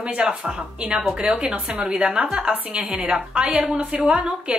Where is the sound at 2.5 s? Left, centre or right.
Right.